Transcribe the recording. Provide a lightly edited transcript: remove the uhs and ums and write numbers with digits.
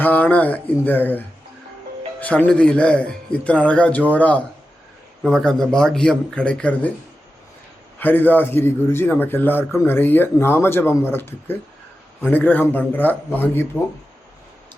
அழகான இந்த சந்நிதியில் இத்தனை அழகாக ஜோராக நமக்கு அந்த பாக்கியம் கிடைக்கிறது. ஹரிதாஸ்கிரி குருஜி நமக்கு எல்லாருக்கும் நிறைய நாமஜபம் வரத்துக்கு அனுகிரகம் பண்ணுறார். வாங்கிப்போம்.